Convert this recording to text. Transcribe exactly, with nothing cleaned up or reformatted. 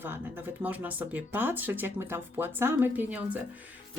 Nawet można sobie patrzeć, jak my tam wpłacamy pieniądze.